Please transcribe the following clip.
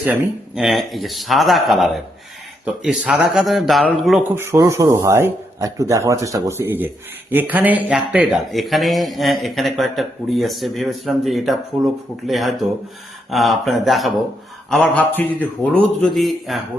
আমি এই যে সাদা কালারের, তো এই সাদা কালারের ডালগুলো খুব সরু সরু হয়, একটু দেখাবার চেষ্টা করছি। এই যে এখানে একটাই ডাল, এখানে এখানে কয়েকটা কুড়ি এসছে। ভেবেছিলাম যে এটা ফুলও ফুটলে হয়তো আপনাদের দেখাবো। আবার ভাবছি যদি হলুদ।